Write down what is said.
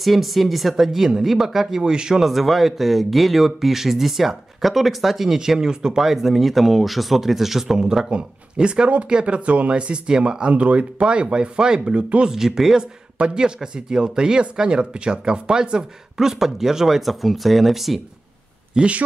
771, либо, как его еще называют, Helio P60, который, кстати, ничем не уступает знаменитому 636 дракону. Из коробки операционная система Android Pie, Wi-Fi, Bluetooth, GPS, поддержка сети LTE, сканер отпечатков пальцев, плюс поддерживается функция NFC. Еще